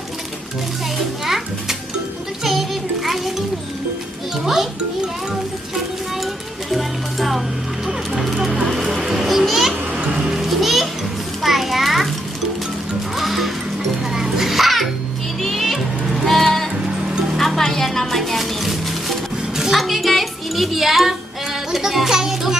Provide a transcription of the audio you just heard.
Pencairnya untuk cairin air ini. Ini iya, untuk cairin air ini. Dari mana kau tahu? Ini supaya ini apa ya namanya nih? Oke guys, ini dia untuk cairnya.